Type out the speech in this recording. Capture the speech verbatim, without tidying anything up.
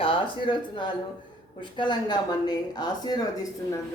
ఆశీర్వచనాలు పుష్కలంగా మన్ని ఆశీర్వదిస్తున్నందుకు.